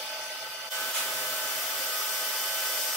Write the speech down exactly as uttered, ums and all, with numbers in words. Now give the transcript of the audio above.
(no speech)